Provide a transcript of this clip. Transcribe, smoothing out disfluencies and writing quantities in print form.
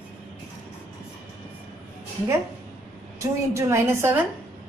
இங்கே 2 into minus 7.